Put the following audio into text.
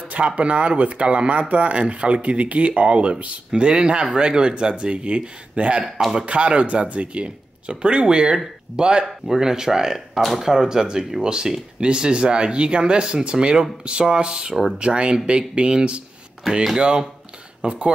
Tapenade with kalamata and Chalkidiki olives. They didn't have regular tzatziki, they had avocado tzatziki. So pretty weird, but we're gonna try it. Avocado tzatziki, we'll see. This is gigantes and tomato sauce or giant baked beans. There you go. Of course.